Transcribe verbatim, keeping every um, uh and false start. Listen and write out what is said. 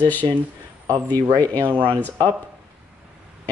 Position of the right aileron is up.